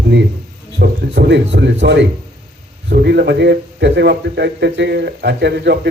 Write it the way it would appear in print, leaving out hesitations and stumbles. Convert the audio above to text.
Sunil, Sunil, Sunil, sorry, Sunil. म्हणजे त्याच्या बाबतीत काय, त्याचे आचार्याच्या बाबतीत.